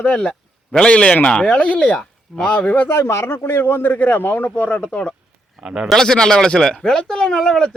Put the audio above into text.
இல்லை. விலை இல்லையாங்கண்ணா? விலை இல்லையா? விவசாயி மரணக்குழியில் வந்துருக்கிற மௌன போராட்டத்தோட. விளைச்சல் நல்ல விளைச்சல். விளைச்சல நல்ல விளைச்சல்.